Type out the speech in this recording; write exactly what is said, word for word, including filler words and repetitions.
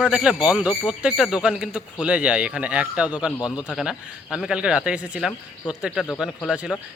তোমরা দেখলে বন্ধ, প্রত্যেকটা দোকান কিন্তু খুলে যায়, এখানে একটাও দোকান বন্ধ থাকে না। আমি কালকে রাতে এসেছিলাম, প্রত্যেকটা দোকান খোলা ছিল।